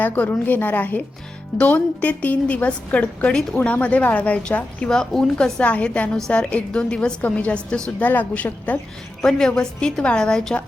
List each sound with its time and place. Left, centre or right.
0.0 s a woman's voice: left
9.2 s a woman's voice: centre